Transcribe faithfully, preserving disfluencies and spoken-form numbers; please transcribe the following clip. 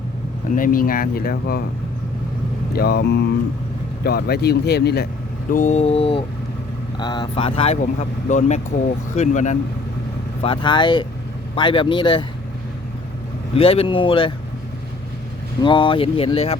มันไม่มีงานอยู่แล้วก็ ยอมจอดไว้ที่กรุงเทพนี่แหละ ดู อ่าฝาท้ายผมครับ โดนแมคโครขึ้นวันนั้น ฝาท้ายไปแบบนี้เลย เลื้อยเป็นงูเลย งอเห็นเห็นเลยครับ